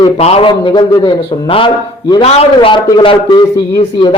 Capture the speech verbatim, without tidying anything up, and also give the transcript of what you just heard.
பாவம் நிகழ்ந்தது என்று சொன்னால், ஏதாவது வார்த்தைகளால் பேசி ஈசி.